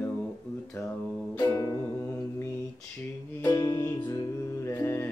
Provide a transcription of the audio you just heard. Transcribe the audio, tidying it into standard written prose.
を歌おう道連れ。